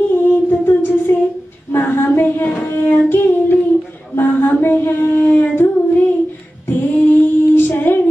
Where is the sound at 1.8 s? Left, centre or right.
Left.